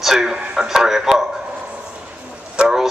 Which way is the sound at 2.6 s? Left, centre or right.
Centre.